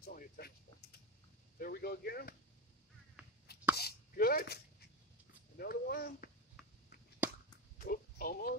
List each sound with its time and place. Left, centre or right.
0.0 s speech: left
3.7 s plop: left
5.6 s speech: left
6.6 s a sound: centre
7.8 s speech: left